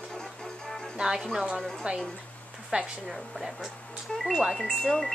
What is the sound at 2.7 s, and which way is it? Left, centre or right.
Speech, right.